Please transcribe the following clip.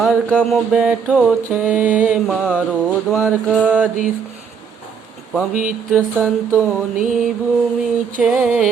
દ્વારકામાં બેઠો છે મારો દ્વારકાધીશ. પવિત્ર સંતોની ભૂમિ છે.